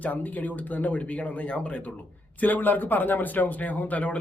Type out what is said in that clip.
ചന്തിക്കടി കൊടുത്ത് തന്നെ പഠിപ്പിക്കണമെന്നേ ഞാൻ പറയത്തുള്ളൂ. ചില പിള്ളേർക്ക് പറഞ്ഞാൽ മനസ്സിലാവും, സ്നേഹവും തലോടലും.